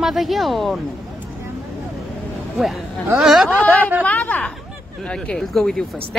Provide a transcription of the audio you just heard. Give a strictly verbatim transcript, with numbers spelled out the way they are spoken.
Mother here or no? Where? Oh, mother. Okay, we'll go with you first.